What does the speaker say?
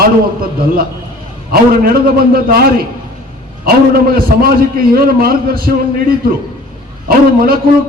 ಆಡುವಂಥದ್ದಲ್ಲ. ಅವರು ನಡೆದು ಬಂದ ದಾರಿ, ಅವರು ನಮಗೆ ಸಮಾಜಕ್ಕೆ ಏನು ಮಾರ್ಗದರ್ಶನವನ್ನು ನೀಡಿದ್ರು, ಅವರು ಮನಕುಲು.